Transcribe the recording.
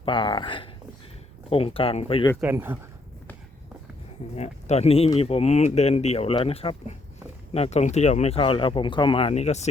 ป่า โกงกางไปด้วยกันครับ นะฮะตอนนี้มีผมเดินเดี่ยวแล้วนะครับ นักท่องเที่ยวไม่เข้าแล้วผมเข้ามานี่ก็